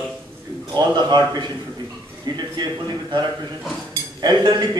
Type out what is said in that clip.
All the heart patients should be treated carefully with thyroid patients. Elderly